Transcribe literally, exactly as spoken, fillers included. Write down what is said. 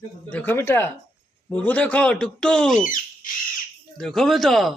देखो बेटा, बुबू देखो, टुकटुक देखो बेटा।